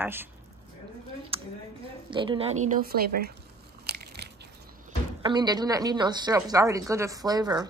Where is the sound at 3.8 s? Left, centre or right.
Right.